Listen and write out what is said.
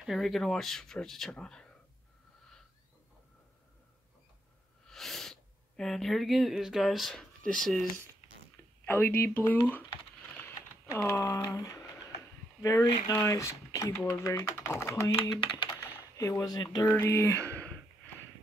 And we're gonna watch for it to turn on. And here it is, guys. This is LED blue. Very nice keyboard, very clean. It wasn't dirty.